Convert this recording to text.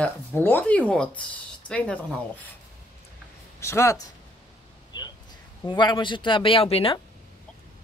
Bloody hot. 32,5. Schat. Hoe warm is het bij jou binnen?